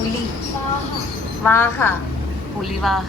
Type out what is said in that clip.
പുലി വാഹ, പുലിവാഹ.